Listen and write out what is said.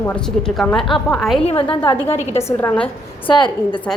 முறைச்சிக்கிட்டு இருக்காங்க. அப்போ ஐலி வந்து அந்த அதிகாரி கிட்ட சொல்கிறாங்க, சார் இந்த